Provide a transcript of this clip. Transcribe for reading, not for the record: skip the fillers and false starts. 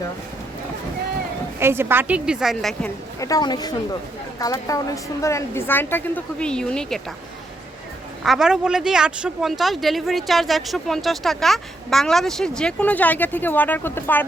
এই যে batik design দেখেন, এটা অনেক সুন্দর, কালারটা অনেক সুন্দর অ্যান্ড ডিজাইনটা কিন্তু খুবই ইউনিক। এটা আবারও বলে দিই, 850, ডেলিভারি চার্জ 150 টাকা। বাংলাদেশের যে কোনো জায়গা থেকে অর্ডার করতে পারবেন।